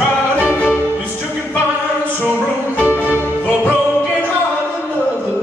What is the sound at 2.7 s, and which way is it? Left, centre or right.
Music, left.